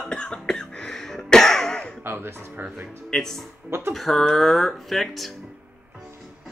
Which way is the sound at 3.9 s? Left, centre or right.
Centre.